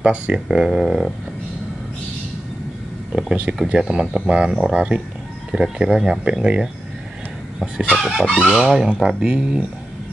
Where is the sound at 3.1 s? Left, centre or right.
Centre.